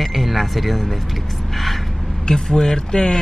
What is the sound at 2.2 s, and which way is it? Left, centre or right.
Speech, left.